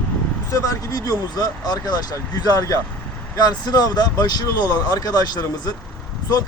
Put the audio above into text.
Bu seferki videomuzda arkadaşlar güzergah. Yani sınavda başarılı olan arkadaşlarımızın son